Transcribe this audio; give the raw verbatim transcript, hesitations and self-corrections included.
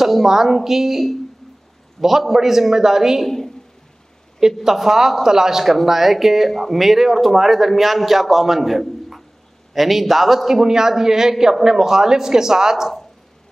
मुसलमान की बहुत बड़ी ज़िम्मेदारी इत्तफ़ाक़ तलाश करना है कि मेरे और तुम्हारे दरमियान क्या कॉमन है। यानी दावत की बुनियाद ये है कि अपने मुखालिफ के साथ।